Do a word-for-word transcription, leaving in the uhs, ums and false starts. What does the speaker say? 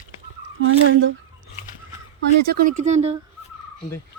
എന്തോ അവൻ ചെക്കൻ നിൽക്കുന്നുണ്ടോ? എന്ത്?